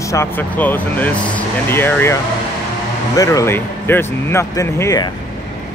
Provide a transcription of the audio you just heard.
Shops are closed in the area. Literally, there's nothing here.